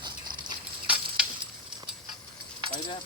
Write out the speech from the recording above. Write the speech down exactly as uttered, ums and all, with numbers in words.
ไปแล้ว